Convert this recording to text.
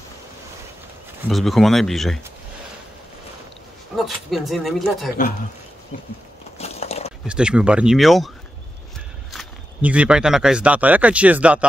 Bo Zbychu ma najbliżej. No to między innymi dlatego. Jesteśmy w Barnimiu. Nigdy nie pamiętam, jaka jest data. Jaka dzisiaj jest data?